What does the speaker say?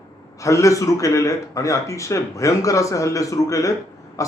हल्ले सुरू केलेले आहेत आणि अतिशय भयंकर असे हल्ले सुरू केले आहेत.